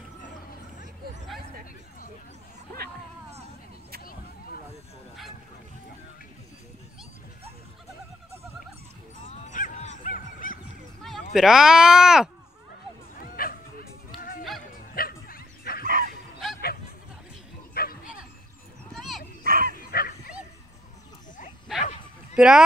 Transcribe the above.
Bra! Bra!